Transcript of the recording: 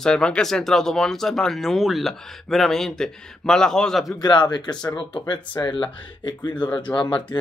Serve, anche se è entrato, ma non serve a nulla, veramente. Ma la cosa più grave è che si è rotto Pezzella e quindi dovrà giocare Martinez.